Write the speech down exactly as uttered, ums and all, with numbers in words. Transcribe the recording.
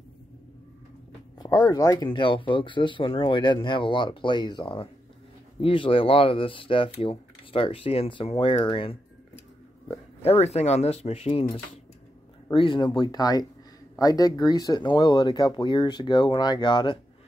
As far as I can tell, folks, this one really doesn't have a lot of plays on it. Usually a lot of this stuff you'll start seeing some wear in. But everything on this machine is reasonably tight. I did grease it and oil it a couple years ago when I got it.